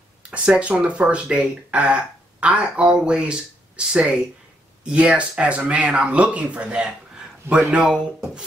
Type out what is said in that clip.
Sex on the first date, I always say, yes, as a man, I'm looking for that. But no,